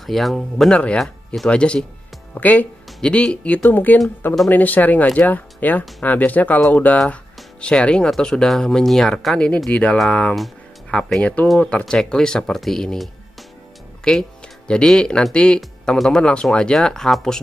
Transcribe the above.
Yang benar ya. Itu aja sih. Oke, jadi gitu mungkin teman-teman, ini sharing aja ya. Nah, biasanya kalau udah sharing atau sudah menyiarkan ini di dalam HP-nya tuh terchecklist seperti ini. Oke, jadi nanti teman-teman langsung aja hapus.